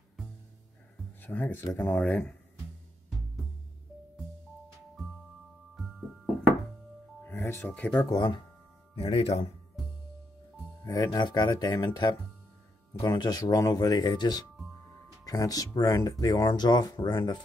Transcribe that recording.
So I think it's looking alright. Alright, so keep her going. Nearly done. Right, now I've got a diamond tip. I'm going to just run over the edges. Try and round the arms off, round the